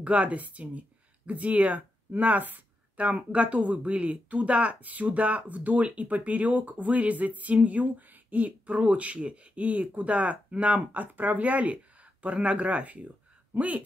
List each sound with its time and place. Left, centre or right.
0.0 s speech: right